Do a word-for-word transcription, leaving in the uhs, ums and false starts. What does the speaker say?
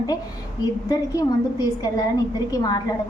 అంటే ఇద్దరికి ముందుకు తీసుకెళ్ళాలని ఇద్దరికి మాట్లాడుకోవాలి.